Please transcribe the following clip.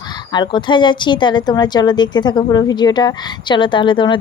আর কোথায় যাচ্ছি তাহলে তোমরা চলো দেখতে থাকো পুরো ভিডিওটা। চলো তাহলে তোমরা।